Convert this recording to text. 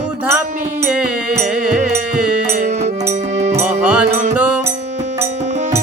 ধাপিয়ে মহানন্দ।